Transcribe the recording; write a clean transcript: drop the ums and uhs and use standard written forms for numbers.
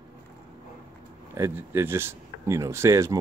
It just, you know, says